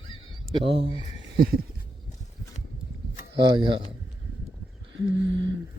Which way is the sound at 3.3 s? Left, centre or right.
Centre.